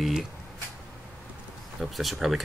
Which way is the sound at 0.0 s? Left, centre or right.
Centre.